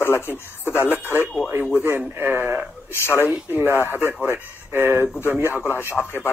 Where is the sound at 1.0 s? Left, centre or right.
Right.